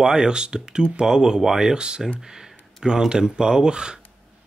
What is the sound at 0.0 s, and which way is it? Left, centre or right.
Speech, right.